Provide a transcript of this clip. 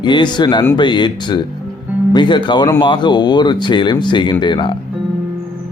இயேசுவின் அன்பை ஏற்று மிக கவனமாக ஒவ்வொரு செயலையும் செய்கின்றேனா?